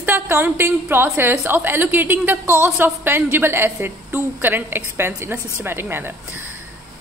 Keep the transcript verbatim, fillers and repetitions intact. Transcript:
The accounting process of allocating the cost of tangible asset to current expense in a systematic manner.